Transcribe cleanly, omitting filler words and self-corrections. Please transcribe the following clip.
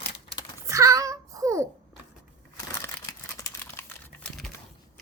성호.